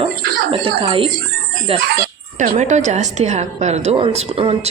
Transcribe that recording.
ಮತ್ತು ಕಾಯಿ, ಗಸಗಸೆ. ಟೊಮೆಟೊ ಜಾಸ್ತಿ ಹಾಕಬಾರ್ದು. ಒಂದು.